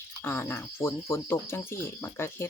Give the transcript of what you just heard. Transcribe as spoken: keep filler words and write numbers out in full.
อ่าหน้าฝนฝนตกจั่งซี้มันก็เฮ็ด